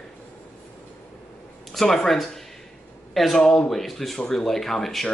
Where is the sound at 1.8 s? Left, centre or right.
Centre.